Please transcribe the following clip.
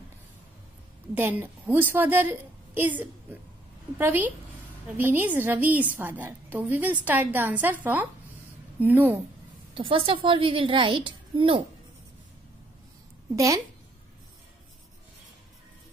Then whose father is Praveen? Praveen is Ravi's father. So we will start the answer from no. So first of all we will write no. Then